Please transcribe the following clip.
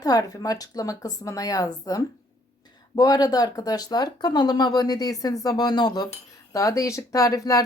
Tarifimi açıklama kısmına yazdım. Bu arada arkadaşlar, kanalıma abone değilseniz abone olup daha değişik tarifler